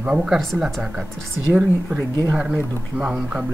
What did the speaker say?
Vavo karisilatsa wakati, risije rirege harina document hunu kabla.